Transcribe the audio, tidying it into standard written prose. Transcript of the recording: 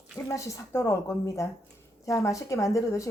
입맛이 싹 돌아올 겁니다. 자, 맛있게 만들어 드시고.